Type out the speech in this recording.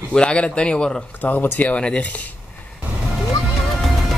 والعجلة التانية بره كنت هخبط فيها وأنا داخل.